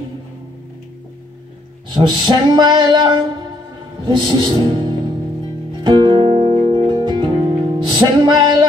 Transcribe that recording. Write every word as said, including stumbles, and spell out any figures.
So send my love to sister. Send my love.